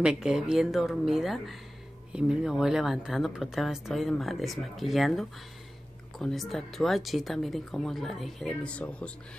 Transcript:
Me quedé bien dormida y miren, me voy levantando, pero todavía estoy desmaquillando con esta toallita. Miren cómo la dejé de mis ojos.